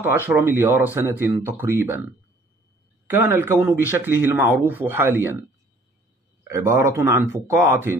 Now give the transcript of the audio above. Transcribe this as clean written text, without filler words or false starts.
10 مليار سنة تقريبا. كان الكون بشكله المعروف حاليا عبارة عن فقاعة.